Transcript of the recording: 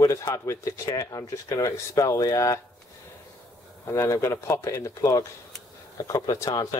Would have had with the kit. I'm just going to expel the air and then I'm going to pop it in the plug a couple of times.